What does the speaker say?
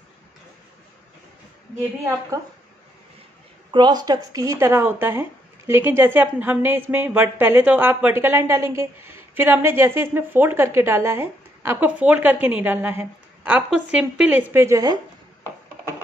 ये भी आपका क्रॉस टक्स की ही तरह होता है, लेकिन जैसे हमने इसमें पहले तो आप वर्टिकल लाइन डालेंगे, फिर हमने जैसे इसमें फोल्ड करके डाला है, आपको फोल्ड करके नहीं डालना है, आपको सिंपल इस पे जो है।